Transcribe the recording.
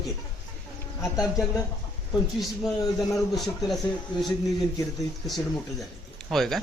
आता आमच्याकडं 25 जनावर बसू शकतील असं व्यवस्थित नियोजन केलं तर इतकं शेड मोठं झालं ते. होय का?